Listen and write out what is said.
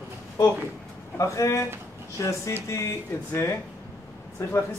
אוקיי, אחרי שעשיתי את זה, צריך להכניס.